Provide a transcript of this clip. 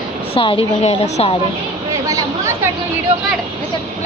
साडी बघायला, साडी. मला मस्त व्हिडिओ काढ.